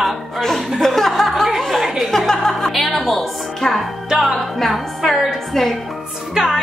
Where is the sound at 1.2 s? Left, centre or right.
Centre.